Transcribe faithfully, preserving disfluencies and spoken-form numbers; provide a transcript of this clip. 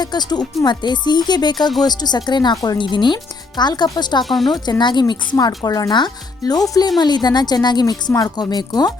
ತಕ್ಕಷ್ಟು ಉಪ್ಪು ಮತ್ತು ಸಿಹಿಗೆ ಬೇಕಾಗುವಷ್ಟು ಸಕ್ಕರೆನ ಹಾಕೊಂಡಿದ್ದೀನಿ. ಕಾಲು ಕಪ್ಪಷ್ಟು ಹಾಕೊಂಡು ಚೆನ್ನಾಗಿ ಮಿಕ್ಸ್ ಮಾಡ್ಕೊಳ್ಳೋಣ. ಲೋ ಫ್ಲೇಮಲ್ಲಿ ಇದನ್ನು ಚೆನ್ನಾಗಿ ಮಿಕ್ಸ್ ಮಾಡ್ಕೋಬೇಕು.